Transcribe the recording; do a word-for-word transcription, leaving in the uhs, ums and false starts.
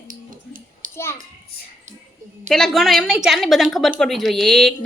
ચાર. પેલા ગણો, એમ નહીં, ચાર ની બધાને ખબર પડવી જોઈએ. એક.